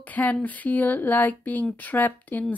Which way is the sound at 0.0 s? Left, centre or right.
Centre.